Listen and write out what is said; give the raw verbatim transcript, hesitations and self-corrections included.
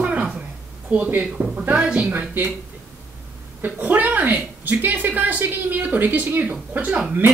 なんですよね。皇帝とか大臣がいてって。でこれはね、受験世界史的に見ると、歴史的に見ると、こっちのはめ